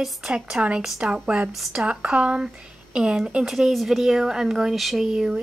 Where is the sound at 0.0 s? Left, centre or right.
Centre.